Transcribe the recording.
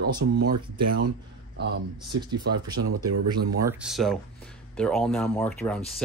They're also marked down 65% of what they were originally marked. So they're all now marked around